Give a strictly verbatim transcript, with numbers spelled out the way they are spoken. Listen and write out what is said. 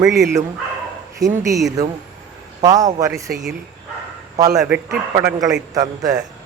தமிழிலும் ஹிந்தியிலும் ப வரிசையில் பல வெற்றிப் படங்களைத் தந்த.